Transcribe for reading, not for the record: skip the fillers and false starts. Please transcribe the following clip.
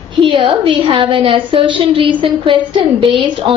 Here we have an assertion reason question based on